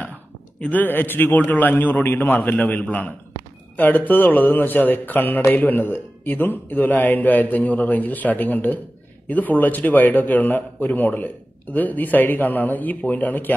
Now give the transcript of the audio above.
ഇത് HD quality ഉള്ള 500 രൂപ മാർക്കറ്റിൽ അവൈലബിൾ ആണ്. അടുത്തതുള്ളത് എന്ന് വെച്ചാൽ അത് കണ്ണടയിൽ വന്നത്. ഇതും ഇതുപോലെ 1000 രൂപ 1500 റേഞ്ചിൽ സ്റ്റാർട്ടിംഗ് ഉണ്ട്. ഇത് ഫുൾ HD വൈഡൊക്കെ ഉള്ള ഒരു മോഡൽ. ഇത് ഈ സൈഡിൽ കാണുന്നതാണ്, ഈ പോയിന്റാണ്.